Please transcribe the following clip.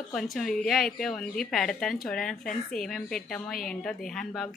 కొంచెం వీడియో అయితే ఉంది, పెడతాను చూడండి ఫ్రెండ్స్. ఏమేమి పెట్టామో ఏంటో. దిహాన్ బాబు.